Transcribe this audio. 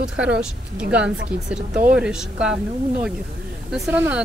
Тут хорошие, гигантские территории, шикарные у многих. Но все равно.